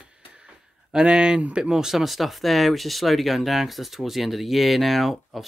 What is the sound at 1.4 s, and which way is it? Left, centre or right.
Speech, centre.